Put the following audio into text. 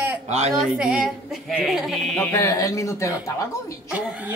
Ay, no sé. Heidi. No, pero el minutero estaba algo bicho.